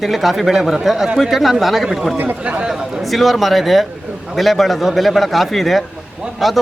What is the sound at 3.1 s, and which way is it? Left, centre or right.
A man's voice, centre.